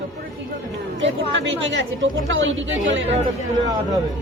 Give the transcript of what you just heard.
টোপরটা বেঁকে গেছে, টোপরটা ওই দিকেই চলে গেছে।